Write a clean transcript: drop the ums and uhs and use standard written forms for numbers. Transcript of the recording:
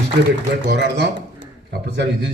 దృష్టిలో పెట్టుకొని పోరాడదాం. తప్పనిసరి విద్యుత్.